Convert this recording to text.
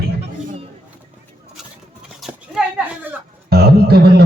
ಅಂಕವನ್ನು.